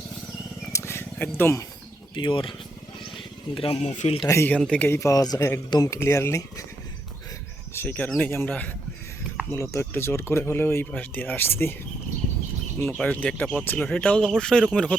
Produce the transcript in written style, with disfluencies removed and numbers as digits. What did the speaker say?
একদম পিওর গ্রাম্য ফিলটা এইখান থেকেই পাওয়া যায় একদম ক্লিয়ারলি। সেই কারণেই আমরা মূলত একটু জোর করে হলেও এই পাশ দিয়ে আসছি। অন্য পাশ দিয়ে একটা পথ ছিল, সেটাও অবশ্যই এরকমের।